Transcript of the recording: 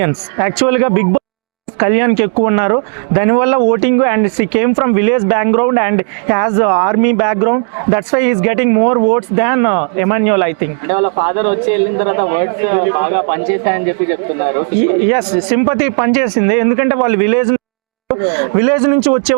యాక్చువల్గా big boss కళ్యాణ్కి ఎక్కువ ఉన్నారు. దానివల్ల voting, and he came from village background and has army background, that's why he's getting more votes than Emmanuel, I think. అంటే వాళ్ళ father వచ్చి వెళ్ళిన తర్వాత వర్డ్స్ బాగా పనిచేస్తాయని చెప్పి చెప్తున్నారు. ఎస్, సింపతి పనిచేసింది. ఎందుకంటే వాళ్ళు విలేజ్ నుంచి వచ్చే.